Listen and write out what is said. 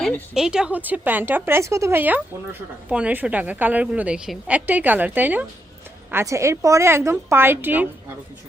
এইটা হচ্ছে প্যান্টটা। প্রাইস কত ভাইয়া? 1500 টাকা। 1500 টাকা। কালারগুলো দেখি, একটাই কালার তাই না? আচ্ছা, এরপরে একদম পার্টি আরো কিছু।